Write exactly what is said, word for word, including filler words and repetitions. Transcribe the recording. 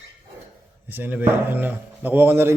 Kasi anyway, ano, nakuha ko na rin.